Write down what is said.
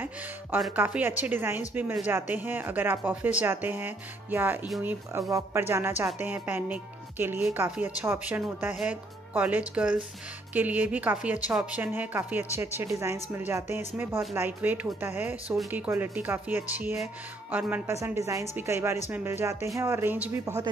और काफ़ी अच्छे डिज़ाइंस भी मिल जाते हैं। अगर आप ऑफिस जाते हैं या यूं ही वॉक पर जाना चाहते हैं पहनने के लिए काफ़ी अच्छा ऑप्शन होता है। कॉलेज गर्ल्स के लिए भी काफ़ी अच्छा ऑप्शन है, काफ़ी अच्छे अच्छे डिज़ाइंस मिल जाते हैं इसमें। बहुत लाइट वेट होता है, सोल की क्वालिटी काफ़ी अच्छी है और मनपसंद डिज़ाइंस भी कई बार इसमें मिल जाते हैं और रेंज भी बहुत।